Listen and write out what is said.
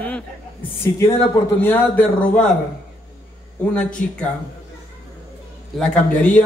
Si tiene la oportunidad de robar una chica, ¿la cambiaría?